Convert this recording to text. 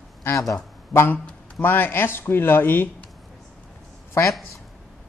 Other bằng MySQLi fetch.